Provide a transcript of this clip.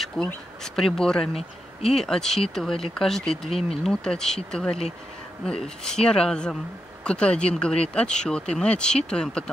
С приборами и отсчитывали, каждые 2 минуты отсчитывали, все разом. Кто-то один говорит «отсчет», и мы отсчитываем, потому